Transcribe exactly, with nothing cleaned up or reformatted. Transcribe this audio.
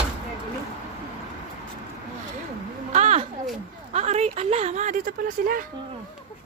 Ah! Ah, aray, ala, ma, dito pala sila.